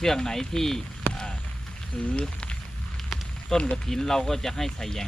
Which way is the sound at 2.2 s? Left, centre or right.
Left.